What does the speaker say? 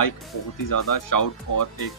Bike बहुत ही ज़्यादा shout और एक।